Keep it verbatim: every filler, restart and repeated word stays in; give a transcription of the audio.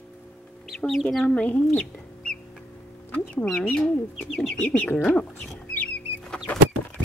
Just want to get on my hand. This one, good girls.